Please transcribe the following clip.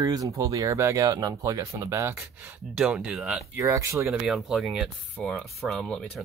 And pull the airbag out and unplug it from the back. Don't do that. You're actually going to be unplugging it from, let me turn